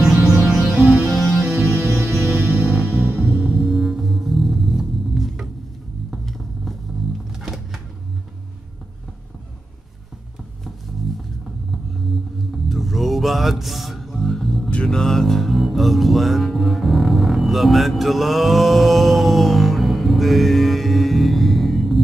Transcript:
The robots do not lament alone. They.